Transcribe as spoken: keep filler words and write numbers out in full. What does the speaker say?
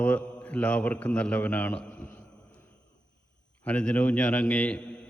എല്ലാവർക്കും നല്ലവനാണ്. അനുദിനവും ഞാൻ അങ്ങയെ.